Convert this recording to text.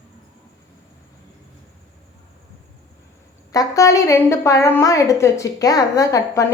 தக்காளி 2 பழமாக எடுத்து வச்சுருக்கேன், அதை தான் கட் பண்ணி.